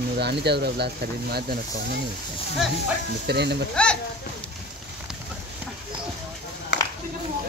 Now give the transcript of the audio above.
नूरानी चौरा ब्लॉक खरीद मार देना कौन नहीं दूसरे नंबर।